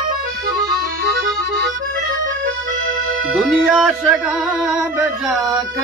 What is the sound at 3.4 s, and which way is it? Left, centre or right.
Music, centre.